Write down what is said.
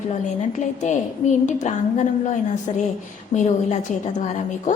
లేనట్లయితే మీ ఇంటి ప్రాంగణంలో అయినా సరే మీరు ఇలా చేయటం ద్వారా మీకు.